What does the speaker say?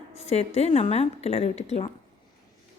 சேர்த்து நம்ம கிளறி விட்டுக்கலாம்.